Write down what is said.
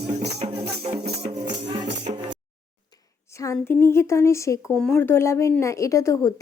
শান্তিনিকেতন এসে কোমর দোলাবেন না, এটা তো হতে।